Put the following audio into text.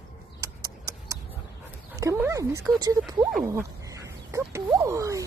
Come on, let's go to the pool. Good boy.